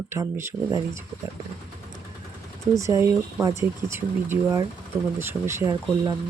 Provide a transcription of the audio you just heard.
ঠাম্মির সঙ্গে দাঁড়িয়েছিল তারপরে। তো যাই হোক, মাঝে কিছু ভিডিও আর তোমাদের সঙ্গে শেয়ার করলাম না।